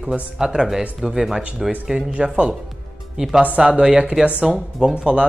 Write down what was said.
Através do VMAT2 que a gente já falou. E passado aí a criação, vamos falar